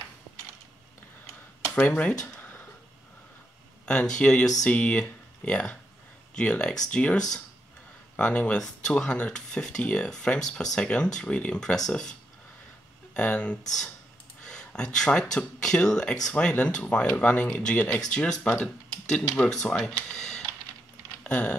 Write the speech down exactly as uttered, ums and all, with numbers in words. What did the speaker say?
Frame rate. And here you see, yeah, G L X Gears running with two hundred fifty uh, frames per second, really impressive. And I tried to kill X Wayland while running G L X Gears, but it didn't work, so I uh,